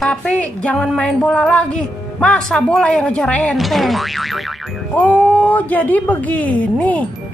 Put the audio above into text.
Tapi jangan main bola lagi. Masa bola yang ngejar ente? Oh, jadi begini.